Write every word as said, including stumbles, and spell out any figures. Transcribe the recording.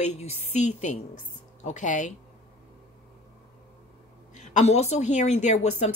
You see things, okay? I'm also hearing there was some